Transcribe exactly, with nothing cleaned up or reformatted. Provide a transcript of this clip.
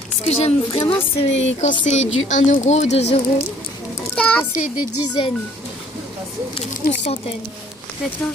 Ce que j'aime vraiment, c'est quand c'est du un euro, deux euros. Quand c'est des dizaines ou centaines. Maintenant,